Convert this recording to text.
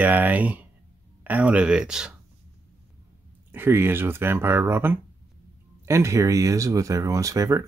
Guy out of it. Here he is with Vampire Robin. And here he is with everyone's favorite